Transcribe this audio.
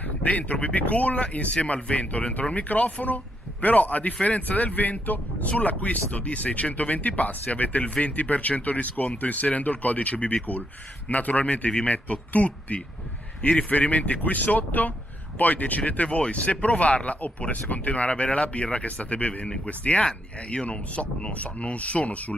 Dentro BB Cool insieme al vento dentro il microfono, però a differenza del vento, sull'acquisto di 620 passi avete il 20% di sconto inserendo il codice BBCool. Naturalmente vi metto tutti i riferimenti qui sotto, poi decidete voi se provarla oppure se continuare a bere la birra che state bevendo in questi anni. Io non so, non sono sulle